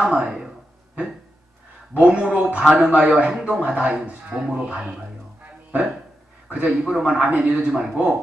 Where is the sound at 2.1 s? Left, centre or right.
Centre.